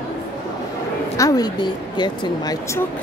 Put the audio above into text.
I will be getting my chalk.